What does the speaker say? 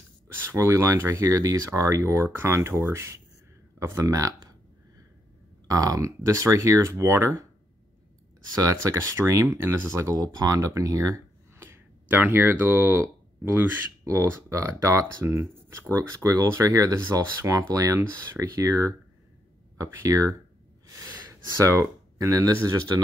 Swirly lines right here, these are your contours of the map. This right here is water. So that's like a stream, and this is like a little pond up in here. Down here, the little blue little dots and squiggles right here. This is all swamplands right here, up here. So, and then this is just another.